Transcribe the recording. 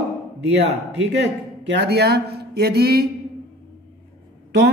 दिया। ठीक है, क्या दिया? यदि तुम।